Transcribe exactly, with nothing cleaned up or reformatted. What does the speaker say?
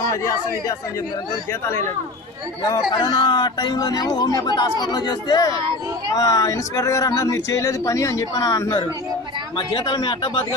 అది చేస్తాం ఇది చేస్తాం అని చెప్తున్నారు. అంతవరకు జీతాలు వేయలేదు. మేము కరోనా టైంలోనేమో హోమియోపతి హాస్పిటల్లో చేస్తే ఇన్స్పెక్టర్ గారు అంటున్నారు మీరు చేయలేదు పని అని చెప్పని అంటున్నారు. మా జీతాలు మేము ఎట్టా బతకాలి?